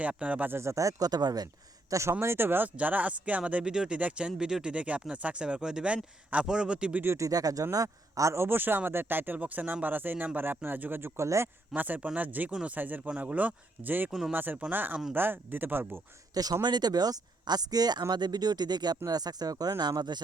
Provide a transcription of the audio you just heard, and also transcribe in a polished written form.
আপনারা বাজার যাতায়াত করতে পারবেন। তা সম্মানিত ভিউয়ার্স, যারা আজকে আমাদের ভিডিওটি দেখছেন, ভিডিওটি দেখে আপনার সাবস্ক্রাইব করে দিবেন আর পরবর্তী ভিডিওটি দেখার জন্য। আর অবশ্যই আমাদের টাইটেল বক্সে নাম্বার আছে, এই নাম্বারে আপনারা যোগাযোগ করলে মাছের পোনা, যে কোনো সাইজের পোনাগুলো, যে কোনো মাছের পোনা আমরা দিতে পারবো। তো সম্মানিত ভিউয়ার্স, আজকে আমাদের ভিডিওটি দেখে আপনারা সাবস্ক্রাইব করেন আমাদের।